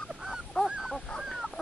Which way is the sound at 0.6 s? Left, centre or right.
Centre.